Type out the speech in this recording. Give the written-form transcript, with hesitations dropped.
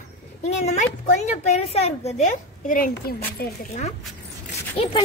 நீங்கள் இந்த மாதிரி கொஞ்சம் பெருசாக இருக்குது, இது ரெண்டுத்தையும் மட்டும் எடுத்துக்கலாம். இப்போ.